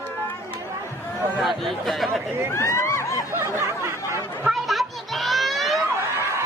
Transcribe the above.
ดีใจ ไฟดับอีกแล้ว